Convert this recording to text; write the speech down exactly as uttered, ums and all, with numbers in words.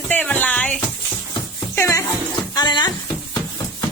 เต้มันร้าย ใช่ไหมอะไรนะ